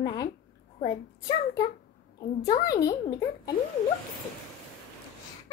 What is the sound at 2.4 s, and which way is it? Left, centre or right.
A child's voice, centre.